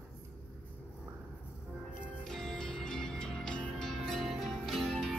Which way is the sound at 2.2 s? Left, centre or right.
Centre.